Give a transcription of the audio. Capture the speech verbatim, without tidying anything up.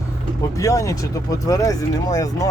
По п'яні чи то по тверезі, немає значення.